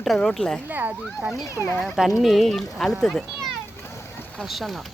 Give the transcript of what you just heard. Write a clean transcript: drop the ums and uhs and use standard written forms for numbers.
ரோட்டில். இல்லை, அது தண்ணிக்குள்ள. தண்ணி அழுத்துது. கஷ்டம் தான்.